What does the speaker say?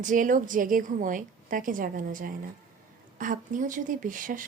যে লোক জেগে ঘুমোয় তাকে জাগানো যায় না। আপনিও যদি বিশ্বাস।